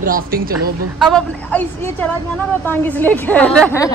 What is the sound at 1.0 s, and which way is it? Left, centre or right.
A woman's voice, centre.